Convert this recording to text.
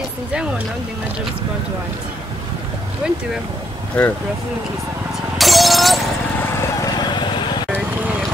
Sinjya nkubona undi nka James Bond wanjye. Ubundi weho uravunika cyane.